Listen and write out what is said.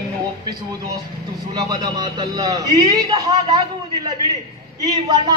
ಒಪ್ಪಿಸುವುದು ಅಷ್ಟು ಸುಲಭದ ಮಾತಲ್ಲ. ಈಗ ಹಾಗಾಗುವುದಿಲ್ಲ ಬಿಡಿ. ಈ ವರ್ಣ.